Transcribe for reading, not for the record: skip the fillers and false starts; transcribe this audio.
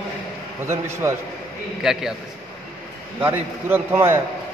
भजन विश्वास। क्या किया आपने? गाड़ी तुरंत थमाया।